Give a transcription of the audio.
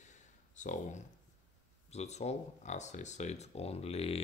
So that's all. As I said, only